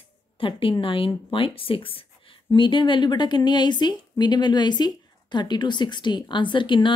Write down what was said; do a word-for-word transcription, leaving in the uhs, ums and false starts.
thirty-nine point six. Median value بیٹا کنی آئی سی؟ Median value I C thirty to sixty. Answer کنا؟